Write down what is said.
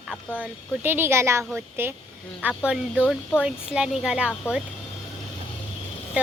आपण कुठे निघाला आहोत ते. आपण दोन पॉईंट्सला निघाला आहोत.